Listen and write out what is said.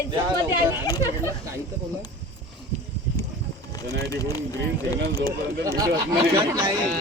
नाही, तिकडून green signal जोपर्यंत मिळत नाही.